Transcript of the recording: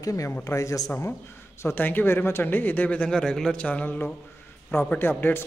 మేము ట్రై చేస్తాము. So thank you very much అండి. ఇదే విధంగా రెగ్యులర్ ఛానల్లో ప్రాపర్టీ అప్డేట్స్.